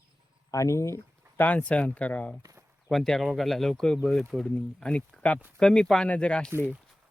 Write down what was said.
आणि ताण सहन करावा, कोणत्या रोगाला लवकर बळी पडू नये आणि कमी पानं जर असले.